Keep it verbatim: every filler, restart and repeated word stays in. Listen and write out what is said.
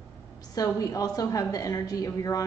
So we also have the energy of Uranus.